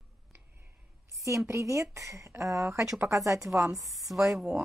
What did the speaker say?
Всем привет! Хочу показать вам своего